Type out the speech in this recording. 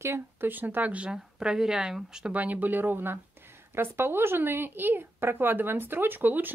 Точно так же проверяем, чтобы они были ровно расположены, и прокладываем строчку. Лучше